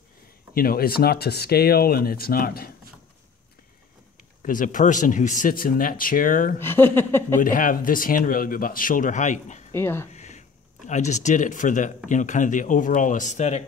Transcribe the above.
You know, it's not to scale, and it's not, because a person who sits in that chair would have this handrail be about shoulder height. Yeah. I just did it for the, you know, kind of the overall aesthetic.